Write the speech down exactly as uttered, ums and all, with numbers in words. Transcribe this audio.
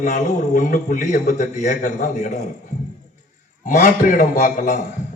ஒரு ஒன்று புள்ளி எண்பத்தெட்டு ஏக்கர் தான் அந்த இடம் இருக்கும். மாற்று இடம் பார்க்கலாம்.